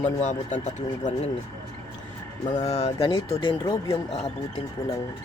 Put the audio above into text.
Umabot ng 3 buwan yan eh. Mga ganito, Dendrobium, aabutin po ng